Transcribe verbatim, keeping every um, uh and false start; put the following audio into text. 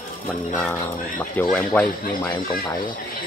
Mình à, mặc dù em quay nhưng mà em cũng phải.